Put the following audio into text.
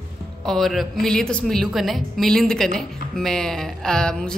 और मिलिए तुस मिलू कन्नै, मिलिंद कन्नै। मुझे।